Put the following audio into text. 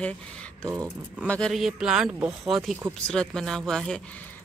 है। तो मगर ये प्लांट बहुत ही खूबसूरत बना हुआ है।